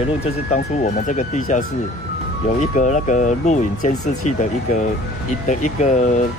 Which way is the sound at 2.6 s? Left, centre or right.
Left.